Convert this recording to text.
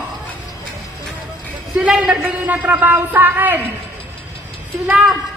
Sila yung nagbigay ng trabaho sa akin. Sila.